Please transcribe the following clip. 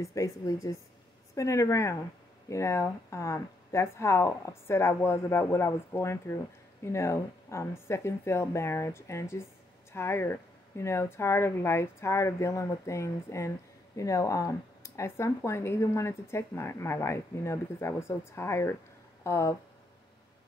Basically just spin it around, you know. That's how upset I was about what I was going through, you know, second failed marriage, and just tired, you know, tired of life, tired of dealing with things. And, you know, at some point I even wanted to take my life, you know, because I was so tired of